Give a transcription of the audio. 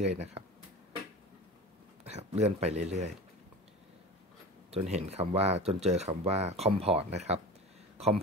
อยๆนะครับ เลื่อนไปเรื่อยๆ จนเจอคำว่า COM port นะครับ COM.